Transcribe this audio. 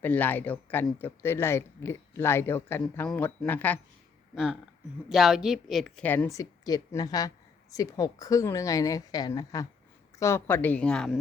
เป็นลายเดียวกันจบด้วย ลายเดียวกันทั้งหมดนะคะ ยาว21แขน17นะคะ16ครึ่งหรือไงในแขนนะคะ ก็พอดีงาม